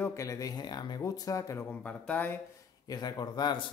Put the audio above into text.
Que le deis a me gusta, que lo compartáis y recordad,